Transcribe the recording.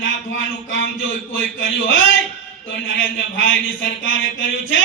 નાખવાનું કામ જો કોઈ કર્યું હોય તો નરેન્દ્રભાઈની સરકારે કર્યું છે.